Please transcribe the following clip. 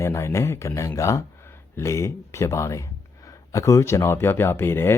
နိုင်တဲ့ဂဏန်းက4ဖြစ်ပါတယ်။အခုကျွန်တော်ပြောပြပေးတဲ့